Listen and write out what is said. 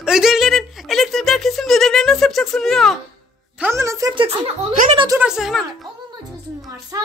Ödevlerin, elektrikler kesildi, ödevleri nasıl yapacaksın Rüya? Tam da nasıl yapacaksın? Anne, hemen otur başla hemen. Onun da çözümü var.